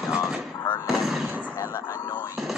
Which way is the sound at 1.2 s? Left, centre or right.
Centre.